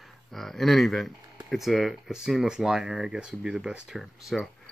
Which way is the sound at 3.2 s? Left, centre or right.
Right.